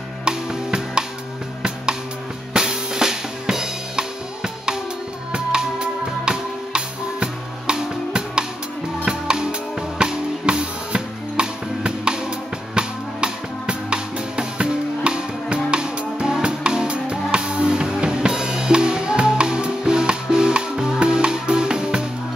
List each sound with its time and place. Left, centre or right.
0.2 s music: centre
2.5 s drum kit: centre
5.3 s music: centre